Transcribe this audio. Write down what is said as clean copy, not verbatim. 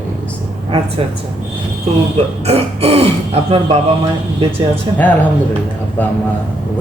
গেছে। আচ্ছা আচ্ছা, তো আপনার বাবা মা বেঁচে আছেন? হ্যাঁ, আলহামদুলিল্লাহ, আব্বা আম্মা।